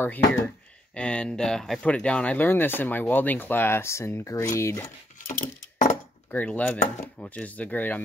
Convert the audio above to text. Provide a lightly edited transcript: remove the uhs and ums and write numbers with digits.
Here, and I put it down. I learned this in my welding class in grade 11, which is the grade I'm